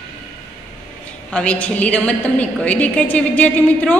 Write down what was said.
હવે છેલ્લી રમત તમને કઈ દેખાય છે, વિદ્યાર્થી મિત્રો?